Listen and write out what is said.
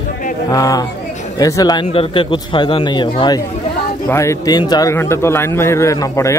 हाँ, ऐसे लाइन करके कुछ फ़ायदा नहीं है भाई। भाई 3-4 घंटे तो लाइन में ही रहना पड़ेगा।